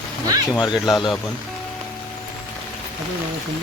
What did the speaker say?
मच्छी मार्केटला आलो आपण.